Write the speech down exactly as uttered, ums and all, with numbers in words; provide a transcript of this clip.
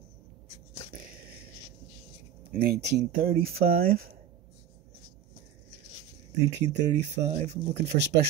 nineteen thirty-five. nineteen thirty-five. I'm looking for special.